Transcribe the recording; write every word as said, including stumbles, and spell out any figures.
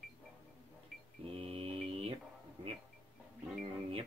Yep, yep, yep.